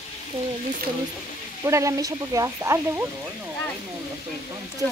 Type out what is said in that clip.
Todo listo, listo. Pura la misa porque ya es tarde, vos.